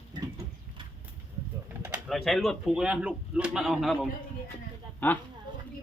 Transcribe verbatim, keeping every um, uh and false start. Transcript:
เราใช้ลวดผูกนะลูกลวดมัดเอานะครับผม ฮะ